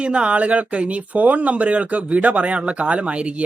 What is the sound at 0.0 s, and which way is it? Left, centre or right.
A man's voice, right.